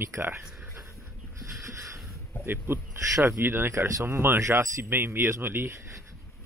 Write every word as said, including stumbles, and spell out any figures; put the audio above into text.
Cara. E puxa vida, né, cara? Se eu manjasse bem mesmo ali.